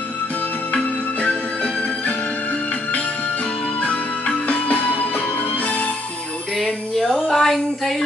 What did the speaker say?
Nhiều đêm nhớ anh thấy.